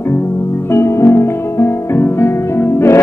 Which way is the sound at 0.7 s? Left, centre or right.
Left.